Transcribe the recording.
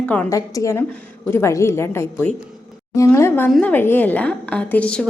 Contact ചെയ്യാനും ഒരു വഴിയില്ലാണ്ടായിപ്പോയി. ഞങ്ങൾ വന്ന വഴിയല്ല തിരിച്ചു.